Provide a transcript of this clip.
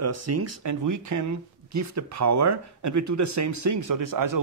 things, and we can give the power, and we do the same thing. So this